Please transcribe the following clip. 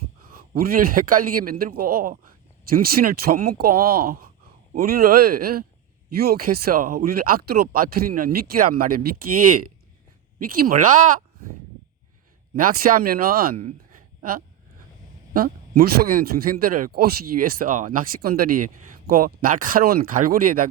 우리를 헷갈리게 만들고 정신을 좀먹고 우리를 유혹해서 우리를 악도로 빠뜨리는 미끼란 말이야. 미끼. 미끼 몰라? 낚시하면은 어? 어? 물속에 있는 중생들을 꼬시기 위해서 낚시꾼들이 그 날카로운 갈고리에다.